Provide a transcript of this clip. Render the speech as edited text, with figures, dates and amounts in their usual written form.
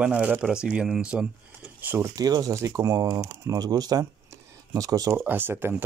Buena, ¿verdad? Pero así vienen, son surtidos, así como nos gusta. Nos costó a 70.